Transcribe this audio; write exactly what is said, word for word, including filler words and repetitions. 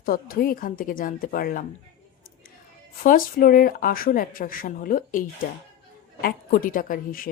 তথ্যই এখান থেকে জানতে পারলাম। ফার্স্ট ফ্লোরের আসল অ্যাট্রাকশন হলো এইটা, এক কোটি টাকার হিসেব।